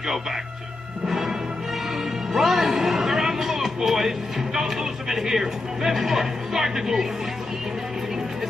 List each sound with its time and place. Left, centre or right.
1.0 s music: centre
2.3 s a sound: centre
4.6 s speech: centre